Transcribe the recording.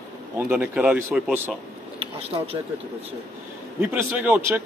Onda neka radi svoj posao. A šta očekujete da će? Mi pre svega očekujemo